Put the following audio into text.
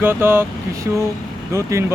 Bigoto kisu 2-3.